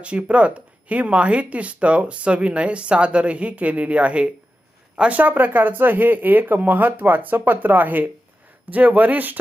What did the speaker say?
प्रत ही माहितीस्तव सविनय सादरही केलेली आहे. अशा प्रकारचं हे एक महत्त्वाचं पत्र आहे, जे वरिष्ठ.